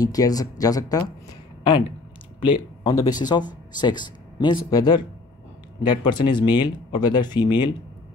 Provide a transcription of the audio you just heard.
किया जा सकता। And play on the basis of sex means whether that person is male or whether female.